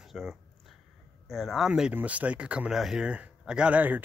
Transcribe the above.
So, and I made the mistake of coming out here. I got out here.